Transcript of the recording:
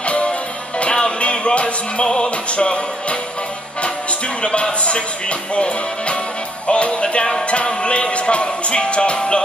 Now Leroy's more than trouble. He stood about 6 feet 4. All the downtown ladies call him Treetop Love.